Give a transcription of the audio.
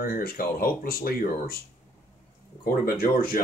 Right here is called Hopelessly Yours, recorded by George Jones.